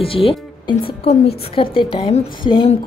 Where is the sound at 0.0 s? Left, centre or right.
Left.